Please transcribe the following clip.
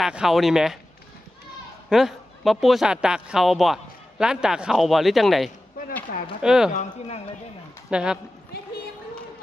ตากเขานี่แหม เฮ้ยมาปูสาดตากเขาบ่ร้านตากเขาบ่หรือจังไหน เออ จองที่นั่งแล้วด้วยนะ นะครับ